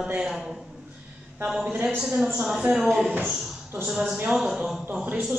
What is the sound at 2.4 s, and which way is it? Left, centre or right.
Speech, centre.